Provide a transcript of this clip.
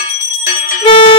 (no speech)